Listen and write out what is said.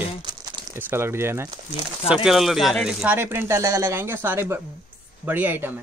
इसका अलग डिजाइन है, सबके अलग अलग डिजाइन है। सारे प्रिंट अलग अलग आएंगे, सारे बढ़िया आइटम है।